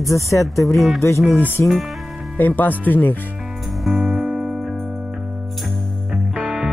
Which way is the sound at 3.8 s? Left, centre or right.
Centre.